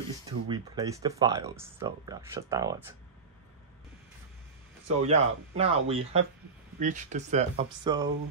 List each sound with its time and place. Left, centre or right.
0.3 s speech: centre
4.8 s speech: centre